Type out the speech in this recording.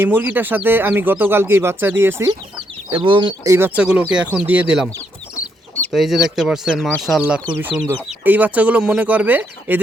এই মুরগিটার সাথে আমি গতকালকেই বাচ্চা দিয়েছি এবং এই বাচ্চাগুলোকে এখন দিয়ে দিলাম। তো এই যে দেখতে পাচ্ছেন মাশাআল্লাহ খুবই সুন্দর। এই বাচ্চাগুলো মনে করবে।